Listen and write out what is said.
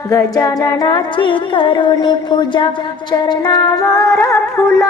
गजाननाची करुणी पूजा, चरणावर फुलं.